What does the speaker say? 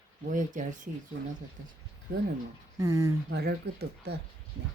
모약 잘 시켜주나갔다. 그거는 뭐 말할 것도 없다. 네.